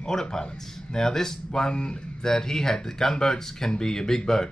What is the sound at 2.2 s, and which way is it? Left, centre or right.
Speech, centre.